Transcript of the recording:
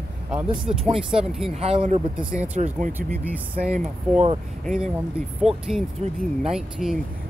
This is a 2017 Highlander, but this answer is going to be the same for anything from the 14 through the 19.